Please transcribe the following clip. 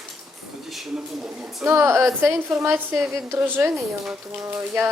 Тоді ще не було. Ну, це Ну, це інформація від дружини його, тому я.